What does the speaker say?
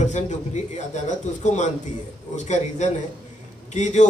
ऊपरी अदालत उसको मानती है। उसका रीज़न है कि जो।